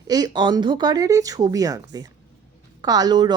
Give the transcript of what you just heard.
এই অন্ধকারেরই ছবি আঁকবে। কালো।